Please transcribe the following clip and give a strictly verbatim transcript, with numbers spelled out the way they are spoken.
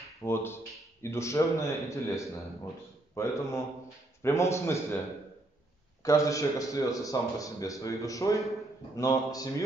Вот, и душевное, и телесное. Вот. Поэтому в прямом смысле каждый человек остается сам по себе своей душой, но семью